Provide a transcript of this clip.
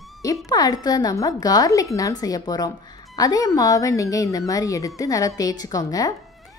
இப்போ அடுத்ததாக நம்ம கார்லிக் நான் செய்ய போகிறோம். அதே மாவை நீங்கள் இந்த மாதிரி எடுத்து நல்லா தேய்ச்சிக்கோங்க.